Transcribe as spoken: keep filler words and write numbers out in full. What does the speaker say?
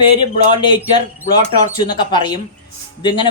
പേര് blow lighter, blow torch എന്നൊക്കെ പറയും. ഇതിങ്ങനെ.